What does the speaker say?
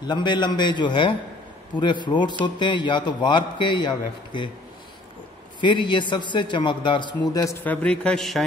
लंबे लंबे जो है पूरे फ्लोट्स होते हैं, या तो वार्प के या वेफ्ट के। फिर ये सबसे चमकदार स्मूदेस्ट फैब्रिक है,